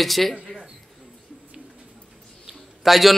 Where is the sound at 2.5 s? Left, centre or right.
Centre.